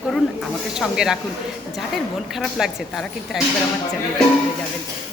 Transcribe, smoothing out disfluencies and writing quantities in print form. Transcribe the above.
করুন, আমাকে সঙ্গে রাখুন। যাদের মন খারাপ লাগছে তারা কিন্তু একবার আমার চ্যানেলটা ঘুরে যাবেন।